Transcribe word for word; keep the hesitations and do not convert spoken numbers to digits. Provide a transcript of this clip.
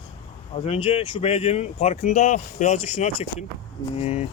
Az önce şu belediyenin parkında birazcık şınav çektim. Hmm.